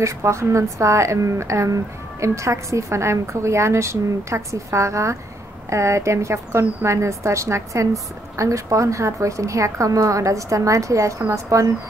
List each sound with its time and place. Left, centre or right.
0.0 s a woman's voice: right